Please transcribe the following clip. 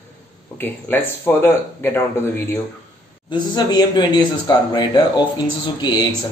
Okay, let's further get on to the video. This is a VM20SS carburetor of Insuzuki AXM.